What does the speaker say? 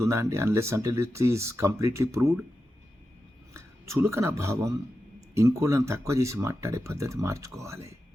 ఉందా అండి? Unless until it is completely proved. చులకన భావం, ఇంకోళ్ళని తక్కువ చేసి మాట్లాడే పద్ధతి మార్చుకోవాలి.